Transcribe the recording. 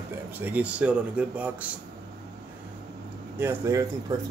So they get sealed on a good box. Yeah, so everything perfect.